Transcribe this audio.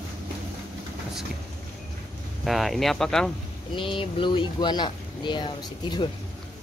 Nah, ini apa Kang? Ini blue iguana, dia masih tidur.